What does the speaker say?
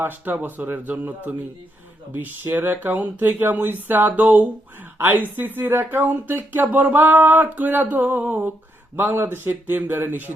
5টা বছরের জন্য তুমি বিশ্বের অ্যাকাউন্ট থেকে মুইসা দৌ, আইসিসির অ্যাকাউন্ট থেকে বরবাদ কইরা দোক, বাংলাদেশের টিম দ্বারা নিষিদ্ধ।